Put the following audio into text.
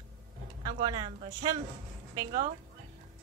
I'm going to ambush him. Bingo.